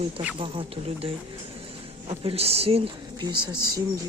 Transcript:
І так багато людей. Апельсин 57.